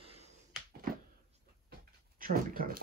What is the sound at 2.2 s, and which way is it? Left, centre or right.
Speech, right.